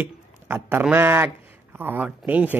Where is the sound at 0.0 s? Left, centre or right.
Right.